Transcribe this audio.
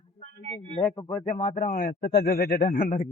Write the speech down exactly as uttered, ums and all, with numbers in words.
లేకపోతే మాత్రం ఎంత చూపెట్టేటాను అందరికి.